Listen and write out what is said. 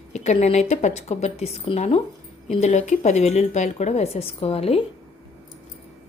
ఇక్కడ నేనైతే పచ్చి కొబ్బరి తీసుకున్నాను. ఇందులోకి 10 వెల్లుల్లిపాయలు కూడా వేసేసుకోవాలి.